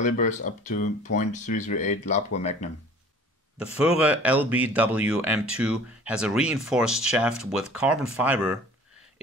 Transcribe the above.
Calibers up to .338 Lapua Magnum. The Föhre LBW M2 has a reinforced shaft with carbon fiber.